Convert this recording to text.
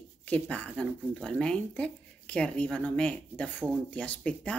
Che pagano puntualmente, che arrivano a me da fonti aspettabili.